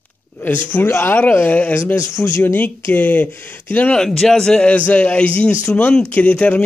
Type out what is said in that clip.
Ara es mès fusionic que, finalament, jazz es instrument que determina.